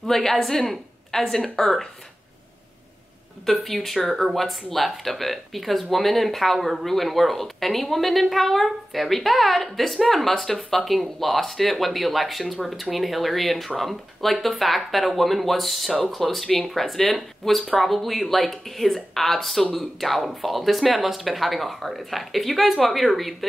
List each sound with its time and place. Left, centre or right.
0.0 s a woman's voice: centre
3.4 s speech: centre